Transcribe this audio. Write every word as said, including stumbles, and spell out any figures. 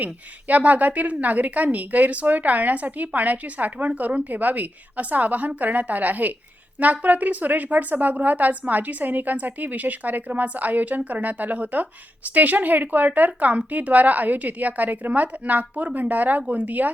या भागातील नागरिकांनी गैरसोय टाळण्यासाठी पाण्याची साठवण करून ठेवावी, असं आवाहन करण्यात आलं आहे. नागपुरातील सुरेश भट सभागृहात आज माजी सैनिकांसाठी विशेष कार्यक्रमाचं आयोजन करण्यात आलं होतं. स्टेशन हेडक्वार्टर कामठी द्वारा आयोजित या कार्यक्रमात नागपूर, भंडारा, गोंदिया.